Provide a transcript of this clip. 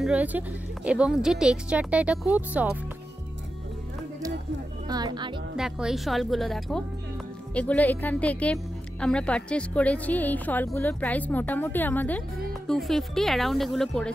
রয়েছে এবং যে টেক্সচারটা এটা খুব সফট। আর আরেক দেখো এই শলগুলো দেখো, এগুলো এখান থেকে আমরা পারচেস করেছি। এই শলগুলোর প্রাইস মোটামুটি আমাদের 250 অ্যারাউন্ড এগুলো পড়েছে।